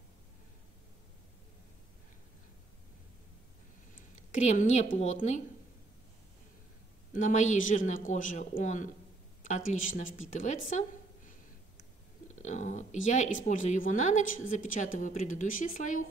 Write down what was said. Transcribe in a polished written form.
Крем не плотный. На моей жирной коже он отлично впитывается. Я использую его на ночь, запечатываю предыдущие слои.